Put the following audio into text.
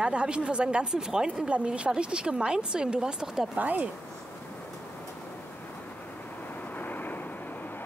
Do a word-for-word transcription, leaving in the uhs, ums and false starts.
Ja, da habe ich ihn vor seinen ganzen Freunden blamiert. Ich war richtig gemein zu ihm. Du warst doch dabei.